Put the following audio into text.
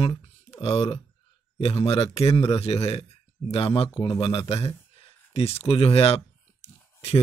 और ये हमारा केंद्र जो है गामा कोण बनाता है। तो इसको जो है आप।